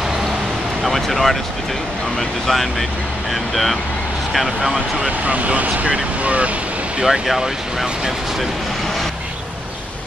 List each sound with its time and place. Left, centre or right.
0.8 s speech: centre
4.3 s speech: centre
5.2 s speech: right
7.1 s speech: centre